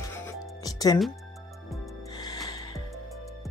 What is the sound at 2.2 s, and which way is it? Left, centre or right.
Music, centre.